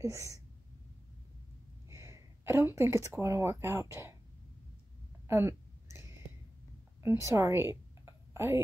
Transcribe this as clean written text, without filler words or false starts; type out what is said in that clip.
I don't think it's going to work out. I'm sorry.